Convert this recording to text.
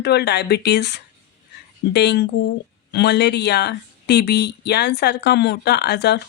Diabetes, dengue, malaria, TB यांसारखा मोठा आजार.